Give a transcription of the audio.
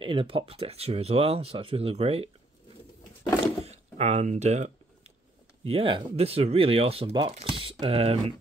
Inner pop texture as well, so that's really great. And yeah, this is a really awesome box.